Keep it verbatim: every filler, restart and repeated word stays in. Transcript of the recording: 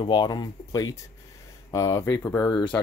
The bottom plate, uh, vapor barrier is